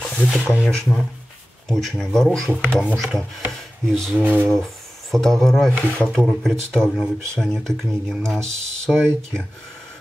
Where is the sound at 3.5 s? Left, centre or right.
Centre.